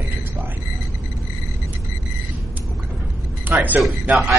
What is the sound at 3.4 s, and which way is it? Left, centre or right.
Speech, right.